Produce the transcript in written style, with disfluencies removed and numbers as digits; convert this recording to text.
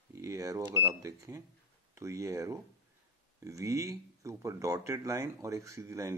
ये एरो अगर आप देखें तो ये एरो we के ऊपर डॉटेड लाइन और एक सीधी लाइन।